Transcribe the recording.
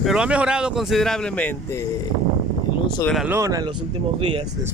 Pero ha mejorado considerablemente el uso de la lona en los últimos días.